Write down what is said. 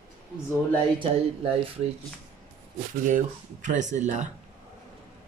Uzolayitha la ifridge, ufike upresse la.